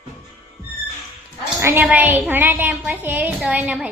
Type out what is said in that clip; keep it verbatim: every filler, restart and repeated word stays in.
અને ભાઈ, ઘણા ટાઈમ પછી આવી તો એને ભાઈ.